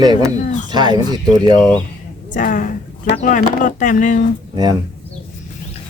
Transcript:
เลขมันท้ายมันสิตัวเดียว จ้าหลักร้อยมันลดแต้มหนึ่ง แม่น